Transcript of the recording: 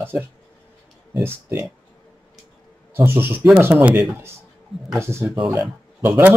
Hacer. Sus piernas son muy débiles. Ese es el problema. Los brazos.